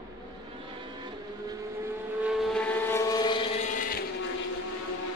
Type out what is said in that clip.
(no speech)